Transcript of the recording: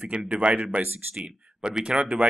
We can divide it by 16, but we cannot divide